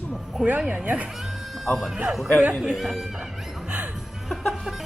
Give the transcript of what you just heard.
고양이 아니야? 아, 맞네. 고양이네.